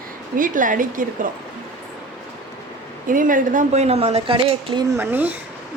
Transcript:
வீட்டில் அடுக்கி இருக்கிறோம். இனிமேல்ட்டு தான் போய் நம்ம அந்த கடையை க்ளீன் பண்ணி.